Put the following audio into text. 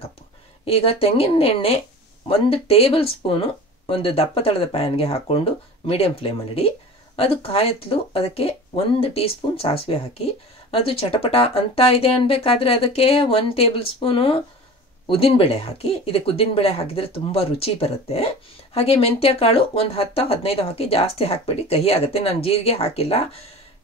ಕಪ್ಪು. ಈಗ ತೆಂಗಿನ ಎಣ್ಣೆ 1 ಟೇಬಲ್ ಸ್ಪೂನು ಒಂದು ದಪ್ಪ ತಳದ ಪ್ಯಾನ್ಗೆ ಹಾಕ್ಕೊಂಡು ಮೀಡಿಯಮ್ ಫ್ಲೇಮಲ್ಲಿಡಿ. ಅದು ಕಾಯತ್ಲು ಅದಕ್ಕೆ 1 ಟೀ ಸ್ಪೂನ್ ಸಾಸಿವೆ ಹಾಕಿ, ಅದು ಚಟಪಟ ಅಂತ ಇದೆ ಅನ್ಬೇಕಾದ್ರೆ ಅದಕ್ಕೆ 1 ಟೇಬಲ್ ಸ್ಪೂನು ಉದ್ದಿನಬೇಳೆ ಹಾಕಿ. ಇದಕ್ಕೆ ಉದ್ದಿನಬೇಳೆ ಹಾಕಿದರೆ ತುಂಬ ರುಚಿ ಬರುತ್ತೆ. ಹಾಗೆ ಮೆಂತ್ಯ ಕಾಳು ಒಂದು 10-15 ಹಾಕಿ, ಜಾಸ್ತಿ ಹಾಕಬೇಡಿ, ಕಹಿ ಆಗುತ್ತೆ. ನಾನು ಜೀರಿಗೆ ಹಾಕಿಲ್ಲ.